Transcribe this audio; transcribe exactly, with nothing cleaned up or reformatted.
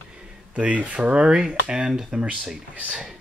The Ferrari and the Mercedes.